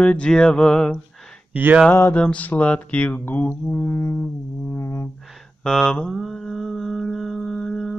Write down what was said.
Дева ядом сладких губ.